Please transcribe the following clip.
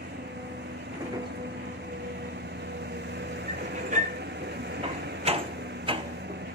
(no speech)